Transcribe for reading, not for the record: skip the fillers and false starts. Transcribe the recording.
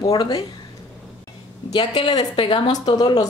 Borde. Ya que le despegamos todos los